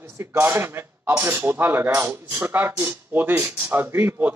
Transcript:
जैसे गार्डन में आपने पौधा लगाया हो, इस प्रकार के पौधे, ग्रीन पौधे।